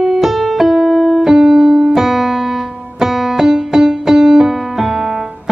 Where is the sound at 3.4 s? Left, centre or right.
Centre.